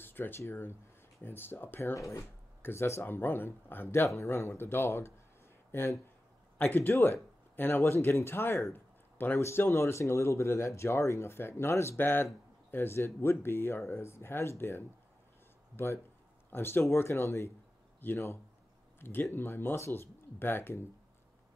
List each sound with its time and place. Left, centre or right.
0.0 s a sound: left
0.4 s speech: left
2.0 s speech: left
2.6 s speech: left
4.0 s speech: left